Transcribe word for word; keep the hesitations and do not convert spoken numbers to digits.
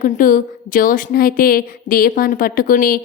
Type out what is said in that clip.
అనుకుంటూ జ్యోత్స్న అయితే దీపాన్ని పట్టుకుని.